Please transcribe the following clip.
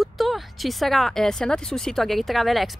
Tutto ci sarà, se andate sul sito AgriTravel.